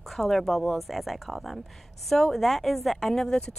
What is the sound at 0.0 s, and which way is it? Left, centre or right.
A woman's voice, centre.